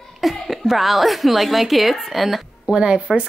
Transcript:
Brown, like my kids. And when I first